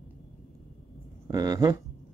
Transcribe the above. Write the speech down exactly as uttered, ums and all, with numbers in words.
Uh-huh.